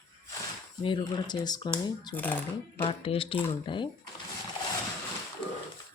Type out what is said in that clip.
మీరు కూడా చేసుకొని చూడండి, బాగా టేస్టీగా ఉంటాయి.